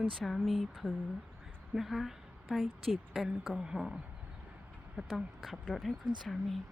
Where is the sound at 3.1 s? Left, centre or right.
Centre.